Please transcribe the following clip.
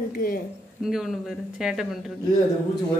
இங்கே ஒன்று பேர் சேட்டை பண்ணுறது.